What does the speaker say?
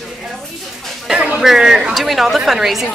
We're doing all the fundraising.